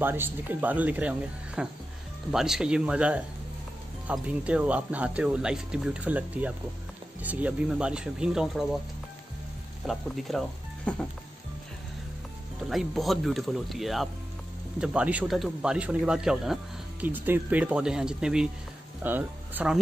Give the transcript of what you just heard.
बादल दिख रहे होंगे। तो बारिश का ये मज़ा है, आप भीगते हो, आप नहाते हो, लाइफ इतनी ब्यूटीफुल लगती है आपको। जैसे कि अभी मैं बारिश में भीग रहा हूँ थोड़ा बहुत, अगर आपको दिख रहा हो। तो लाइफ बहुत ब्यूटीफुल होती है। आप जब बारिश होता है तो बारिश होने के बाद क्या होता है ना कि जितने भी पेड़ पौधे हैं, जितने भी सराउंडिंग।